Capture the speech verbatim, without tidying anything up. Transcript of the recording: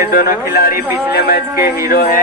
दोनों खिलाड़ी पिछले मैच के हीरो हैं।